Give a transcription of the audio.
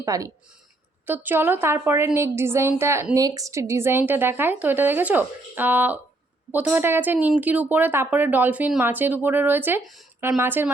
পারি। তো চলো তারপরে নেক্সট ডিজাইনটা দেখায়। তো এটা দেখেছো, প্রথমেটা গেছে নিমকির উপরে, তারপরে ডলফিন মাছের উপরে রয়েছে, আর মাছের।